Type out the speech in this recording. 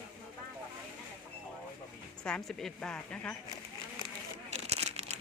31 บาทนะคะ